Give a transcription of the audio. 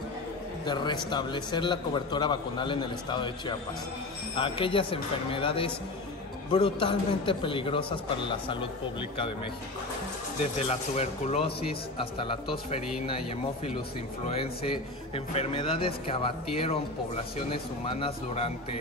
De restablecer la cobertura vacunal en el estado de Chiapas a aquellas enfermedades brutalmente peligrosas para la salud pública de México, desde la tuberculosis hasta la tosferina y Haemophilus influenzae, enfermedades que abatieron poblaciones humanas durante